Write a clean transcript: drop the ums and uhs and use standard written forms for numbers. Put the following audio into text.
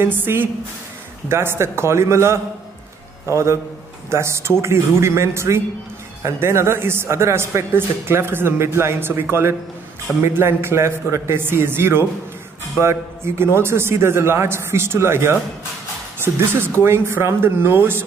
Can see that's the columella, or that's totally rudimentary. And then other aspect is the cleft is in the midline, so we call it a midline cleft or a Tessier 0. But you can also see there's a large fistula here. So this is going from the nose.